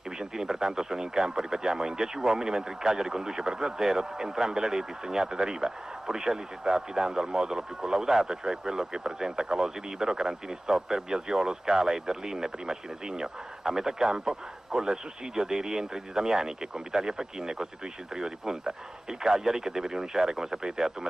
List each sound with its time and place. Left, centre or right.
0.4 s speech: centre